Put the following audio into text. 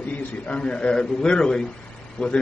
Easy. I mean, literally within.